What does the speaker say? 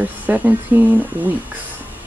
17 weeks.